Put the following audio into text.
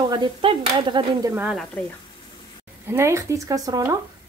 وغادي طيب، عاد غادي ندير معاها العطريه. هنايا خديت كاسرونه.